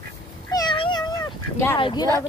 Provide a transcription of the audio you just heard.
Got get over.